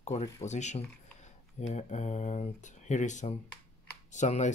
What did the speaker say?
Correct position. Yeah, and here is some nice.